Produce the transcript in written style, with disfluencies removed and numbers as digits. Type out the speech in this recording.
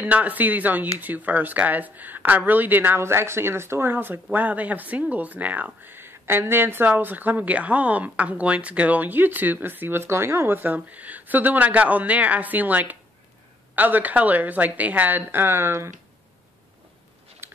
Not see these on YouTube first, guys. I really didn't. I was actually in the store and I was like, wow, they have singles now. And then so I was like, let me get home. I'm going to go on YouTube and see what's going on with them. So then when I got on there, I seen like other colors. Like they had